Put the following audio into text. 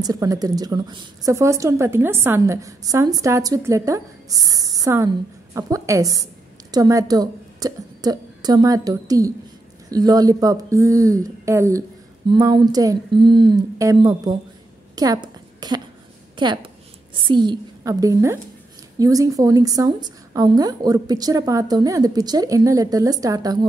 Answer பண்ண தெரிஞ்சிருக்கணும். So first one பார்த்தீங்கன்னா sun. Sun starts with letter sun, அப்போ S. Tomato, tomato T. Lollipop L. L. Mountain M. அப்போ gap gap C அப்படின்னு using phonic sounds அவங்க ஒரு பிக்சரை பார்த்தோன்னே அந்த பிக்சர் என்ன லெட்டரில் ஸ்டார்ட் ஆகும்.